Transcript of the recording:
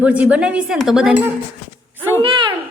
ભુરજી બનાવી છે ને તો બધાને શું?